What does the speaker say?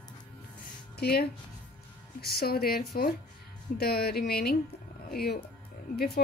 Clear? So therefore the remaining, you before.